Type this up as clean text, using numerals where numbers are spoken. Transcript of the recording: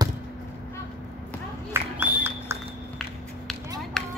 Out.